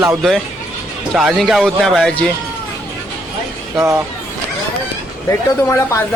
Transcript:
लावतोय, चार्जिंग काय होत नाही बाहेरची. तर भेटतो तुम्हाला 5-10.